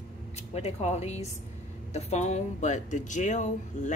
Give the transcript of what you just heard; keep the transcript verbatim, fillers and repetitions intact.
what they call these, the foam, but the gel.